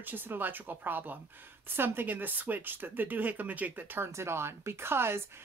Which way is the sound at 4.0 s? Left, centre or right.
Right.